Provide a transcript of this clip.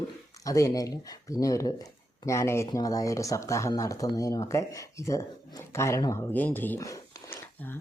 അത് തന്നെയല്ല, പിന്നെ ഒരു ജ്ഞാനയജ്ഞം, അതായത് ഒരു സപ്താഹം നടത്തുന്നതിനുമൊക്കെ ഇത് കാരണമാവുകയും ചെയ്യും.